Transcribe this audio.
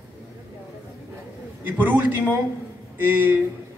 Y por último,